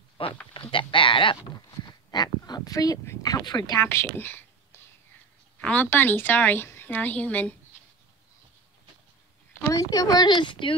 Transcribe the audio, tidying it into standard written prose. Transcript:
Well, put that back up. Back up for you. Out for adoption. I'm a bunny, sorry. Not a human. All these people are just stupid.